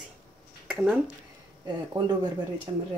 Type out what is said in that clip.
ቅመም ቆንዶ በርበሬ ጨምሬ።